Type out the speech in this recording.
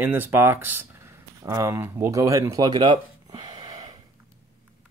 In this box. We'll go ahead and plug it up.